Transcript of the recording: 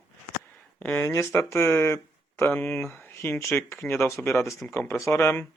Niestety ten Chińczyk nie dał sobie rady z tym kompresorem.